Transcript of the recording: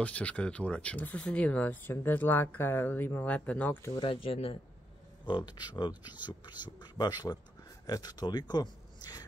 Osjećaš kada je to urađeno? Da se divno osjećam, bez laka, ima lepe nokte urađene. Odlično, odlično, super, super, baš lepo. Eto, toliko.